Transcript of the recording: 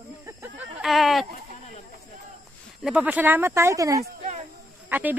At napapasalamat tayo kina Ate.